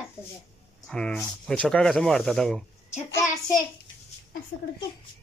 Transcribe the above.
हाँ, तो छक्का कैसे मारता था वो? छक्का ऐसे ऐसे करके।